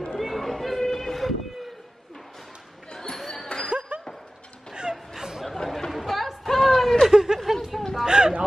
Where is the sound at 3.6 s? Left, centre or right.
Right.